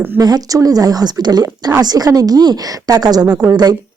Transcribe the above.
মেহেক চলে যায় হসপিটালে আর সেখানে গিয়ে টাকা জমা করে দেয়।